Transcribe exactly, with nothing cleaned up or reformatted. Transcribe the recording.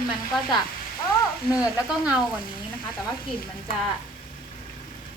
มันก็จะ หนืดแล้วก็เงากว่านี้นะคะ แต่ว่ากลิ่นมันจะ